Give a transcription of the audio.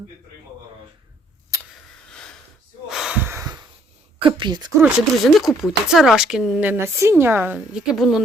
Підтримала Рашку. Капець. Коротше, друзі, не купуйте. Це рашкіне насіння, яке б воно.